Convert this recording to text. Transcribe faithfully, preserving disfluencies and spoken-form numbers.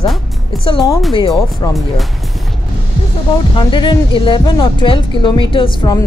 It's a long way off from here. It is about one hundred eleven or twelve kilometers from.